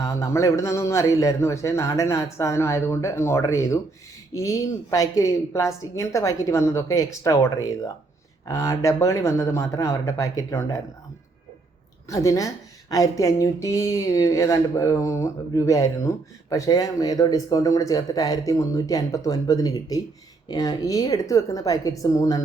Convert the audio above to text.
നമ്മൾ എവിടെ നിന്നൊന്നും അറിയില്ലായിരുന്നു. പക്ഷേ നാടൻ സാധനം ആയതുകൊണ്ട് അങ്ങ് ഓർഡർ ചെയ്തു. ഈ പ്ലാസ്റ്റിക് ഇങ്ങനത്തെ പാക്കറ്റ് വന്നതൊക്കെ എക്സ്ട്രാ ഓർഡർ ചെയ്തതാണ്. ഡബ്ബകളിൽ വന്നത് മാത്രം അവരുടെ പാക്കറ്റിലുണ്ടായിരുന്നു. അതിന് 1500 ഏതാണ്ട് രൂപയായിരുന്നു. പക്ഷേ ഏതോ ഡിസ്കൗണ്ടും കൂടെ ചേർത്തിട്ട് 1359-ന് കിട്ടി. ഈ എടുത്തു വെക്കുന്ന പാക്കറ്റ്സ് മൂന്നെണ്ണം.